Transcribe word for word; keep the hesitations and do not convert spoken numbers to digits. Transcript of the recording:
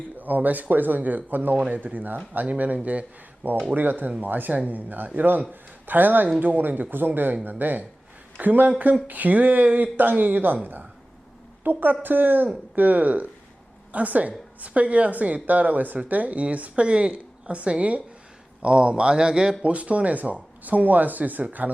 어, 멕시코에서 이제 건너온 애들이나 아니면 이제 뭐 우리 같은 뭐 아시안이나 이런 다양한 인종으로 이제 구성되어 있는데 그만큼 기회의 땅이기도 합니다. 똑같은 그 학생, Spec A 학생이 있다라고 했을 때 이 Spec A 학생이 어 만약에 보스턴에서 성공할 수 있을 가능.